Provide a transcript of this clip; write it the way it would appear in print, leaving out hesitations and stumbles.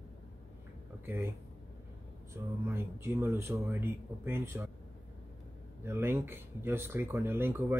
Okay, so my Gmail is already open. So the link, you just click on the link over.